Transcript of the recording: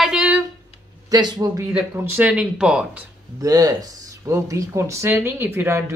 I do, this will be the concerning part. This will be concerning if you don't do.